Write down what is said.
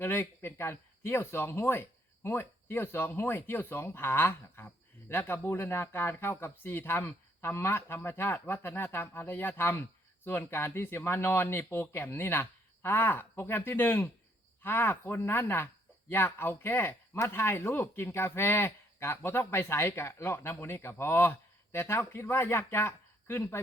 ก็เลยเป็นการเที่ยวสองห้วย เที่ยวสองห้วย เที่ยวสองผานะครับ แล้วก็บูรณาการเข้ากับสี่ธรรม ธรรมะ ธรรมชาติ วัฒนธรรม อารยธรรม ส่วนการที่สิมานอนนี่โปรแกรมนี่นะ ถ้าโปรแกรมที่หนึ่ง ถ้าคนนั้นนะอยากเอาแค่มาถ่ายรูปกินกาแฟ กะบ่ต้องไปไส กะเลาะนำหมู่นี้กะพอ แต่ถ้าคิดว่าอยากจะขึ้นไป